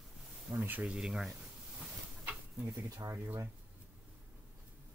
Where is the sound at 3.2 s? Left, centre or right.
Right.